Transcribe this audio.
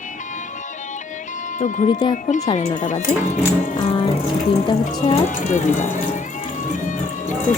তো ঘড়িতে এখন 9:30 বাজে, আর দিনটা হচ্ছে আজ রবিবার। তো।